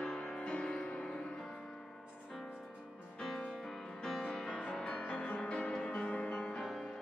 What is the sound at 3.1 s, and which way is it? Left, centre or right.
Music, centre.